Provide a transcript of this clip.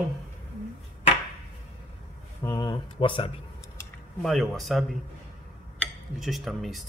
Wasabi. Mają wasabi. Gdzieś tam miejsce.